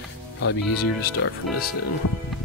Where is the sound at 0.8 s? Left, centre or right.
Left.